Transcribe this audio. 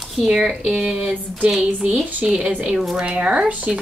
Here is Daisy. She is a rare. She's